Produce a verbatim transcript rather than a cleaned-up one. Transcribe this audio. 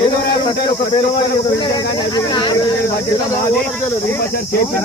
ప్రతి ఒక్క పేదవాడికి ఒక పెన్షన్ కానీ అవి కానీ చేపించే బాధ్యత మాది. కంపల్సరీ చేపి.